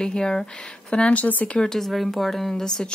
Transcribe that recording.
Here, financial security is very important in this situation.